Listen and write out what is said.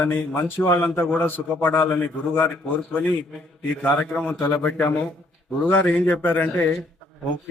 మంచి వాళ్ళంతా కూడా సుఖపడాలని గురుగారి కోరుకొని ఈ కార్యక్రమం తలపెట్టాము. గురుగారు ఏం చెప్పారంటే,